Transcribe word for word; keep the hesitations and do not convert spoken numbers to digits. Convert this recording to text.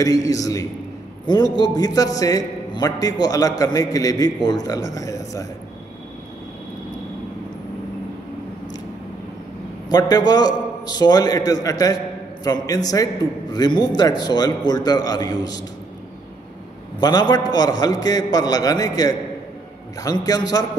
Easily. कूण को भीतर से मट्टी को अलग करने के लिए भी कोल्टर लगाया जाता है। Whatever soil it is attached from inside, to remove that soil, coulter are used. बनावट और हल के पर लगाने के ढंग के अनुसार।